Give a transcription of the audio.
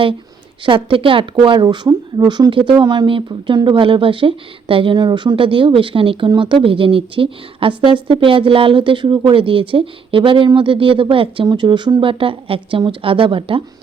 7 থেকে 8 কোয়া রসুন। রসুন খেতেও আমার মেয়ে প্রচণ্ড ভালোবাসে, তাই জন্য রসুনটা দিয়েও বেশ খানিকক্ষণ মতো ভেজে নিচ্ছি। আস্তে আস্তে পেঁয়াজ লাল হতে শুরু করে দিয়েছে। এবার এর মধ্যে দিয়ে দেবো 1 চামচ রসুন বাটা, 1 চামচ আদা বাটা।